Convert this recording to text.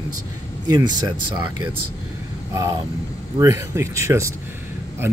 In said sockets. Really just a